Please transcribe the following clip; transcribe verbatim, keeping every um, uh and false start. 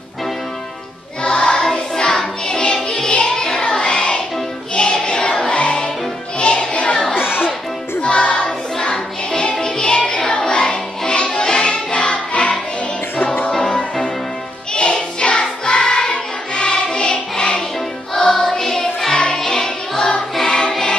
Love is something if you give it away, give it away, give it away. Love is something if you give it away, and you'll end up having more. It's just like a magic penny, hold it tight and you won't have